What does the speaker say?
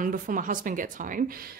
Before my husband gets home.